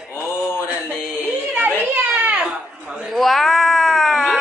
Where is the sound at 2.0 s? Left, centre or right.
Centre.